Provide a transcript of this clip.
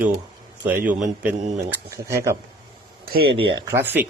อยู่สวยอยู่มันเป็นเหมือนคล้ายๆกับ เท่ดีอะคลาสสิก